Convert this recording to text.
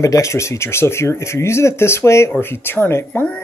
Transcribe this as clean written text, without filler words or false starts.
Ambidextrous feature. So if you're using it this way, or if you turn it,